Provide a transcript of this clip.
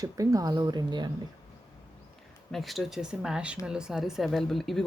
Shipping all over India అండి. Next వచ్చేసి mash melo saris available. ఇవి.